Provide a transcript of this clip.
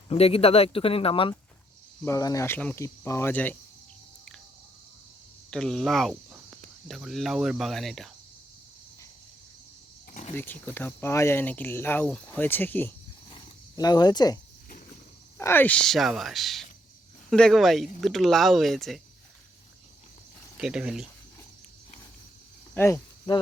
দেখি দাদা একটুখানি নামান। বাগানে আসলাম, কি পাওয়া যায়। একটা লাউ, দেখো লাউয়ের বাগান এটা। দেখি কোথাও পাওয়া যায় নাকি। লাউ হয়েছে কি? লাউ হয়েছে? আই সাবাস, দেখো ভাই দুটো লাউ হয়েছে, কেটে ফেলি। এই।